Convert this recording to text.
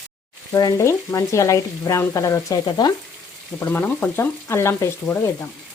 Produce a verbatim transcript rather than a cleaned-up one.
చూడండి, మంచిగా light brown colour వచ్చాయి కదా. ఇప్పుడు మనం కొంచెం అల్లం పేస్ట్ కూడా వేద్దాం.